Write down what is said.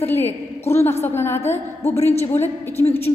Qurilma hisoblanadi. Bu birinchi bo'lib 2003.